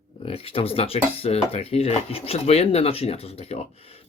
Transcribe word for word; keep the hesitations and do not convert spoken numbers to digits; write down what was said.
Jakiś tam znaczek z, taki, że jakieś przedwojenne naczynia to są takie, o.